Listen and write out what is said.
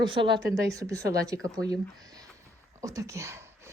Салати, дай собі салатика поїм. Отаке.